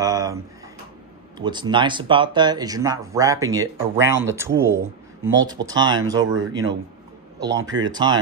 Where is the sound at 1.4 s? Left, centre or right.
Centre.